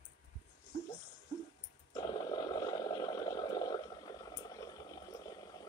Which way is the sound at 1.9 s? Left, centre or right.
Centre.